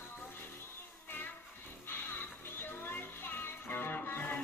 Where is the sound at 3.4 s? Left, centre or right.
Left.